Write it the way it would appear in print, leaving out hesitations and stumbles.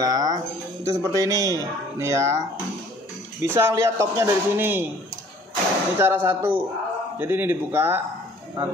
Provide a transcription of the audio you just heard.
Itu seperti ini. Nih ya. Bisa lihat topnya dari sini. Ini cara satu. Jadi ini dibuka.